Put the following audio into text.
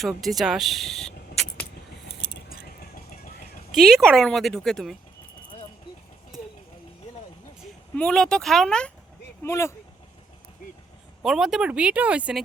সবজি চাষ। কি করো ওর মধ্যে ঢুকে তুমি? মূলত খাও না মূলো, ওর মধ্যে আবার বিটও হয়েছে নাকি?